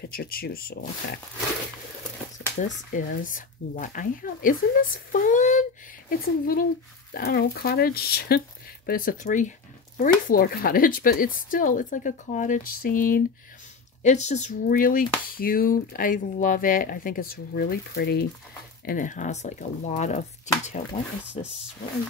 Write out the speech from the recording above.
Picture Chusu. Okay. So this is what I have. Isn't this fun? It's a little, I don't know, cottage, but it's a three floor cottage, but it's still, it's like a cottage scene. It's just really cute. I love it. I think it's really pretty, and it has like a lot of detail. What is this? What